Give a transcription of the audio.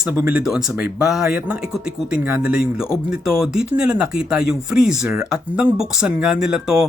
Na bumili doon sa may bahay at nang ikot-ikutin nga nila yung loob nito, dito nila nakita yung freezer at nang buksan nga nila to,